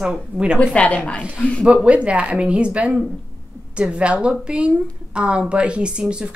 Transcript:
So we don't With that in mind. But with that, I mean, he's been developing, but he seems to have